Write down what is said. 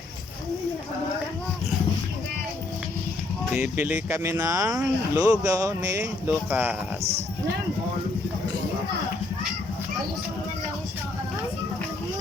Bibili kami ng lugaw ni Lucas.